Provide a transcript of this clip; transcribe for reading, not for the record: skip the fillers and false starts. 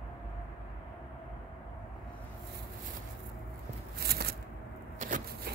(no speech)